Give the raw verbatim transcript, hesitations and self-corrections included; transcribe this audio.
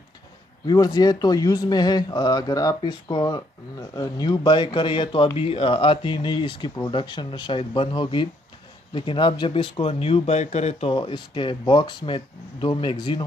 Viewers, ये तो use में है, अगर आप इसको न्यू बाय करें, ये तो अभी आती नहीं, इसकी प्रोडक्शन शायद बंद होगी, लेकिन आप जब इसको न्यू बाय करें तो इसके बॉक्स में दो मैगज़ीन।